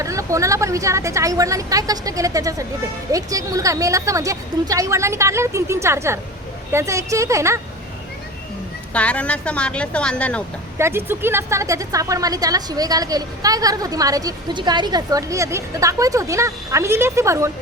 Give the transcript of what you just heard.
कोणाला पण विचारा, त्याच्या आई वडिलांनी काय कष्ट केले त्याच्यासाठी. ते एकचे एक मुलगा मेला असतं म्हणजे तुमच्या आई वडिलांनी काढले ना तीन तीन चार चार, त्यांचं एकचे एक आहे ना. कारण असतं मारलं असतं वांदा नव्हता. त्याची चुकी नसताना त्याची चापड मारली, त्याला शिवेगाल केली. काय गरज होती मारायची? तुझी गाडी घसरली होती तर दाखवायची होती ना, आम्ही दिली असती भरून.